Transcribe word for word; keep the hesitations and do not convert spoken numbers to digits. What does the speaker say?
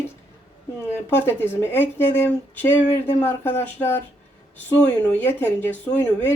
Patatesimi ekledim. Çevirdim arkadaşlar. Suyunu yeterince suyunu ver.